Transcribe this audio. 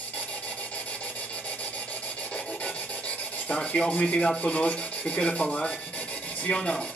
Está aqui alguma entidade connosco que queira falar? Sim ou não?